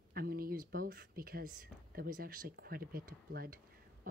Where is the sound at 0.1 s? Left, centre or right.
Right.